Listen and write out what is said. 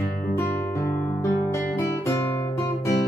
(no speech)